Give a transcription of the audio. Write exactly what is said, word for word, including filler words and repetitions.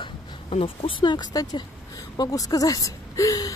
Оно вкусное, кстати, могу сказать.